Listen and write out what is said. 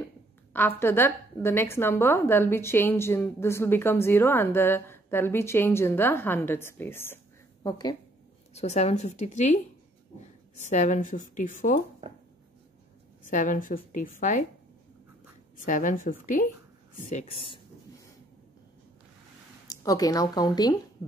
After that, the next number, there will be change in, this will become 0 and there will be change in the hundreds place. Okay, so 753, 754, 755, 756. Okay, now counting.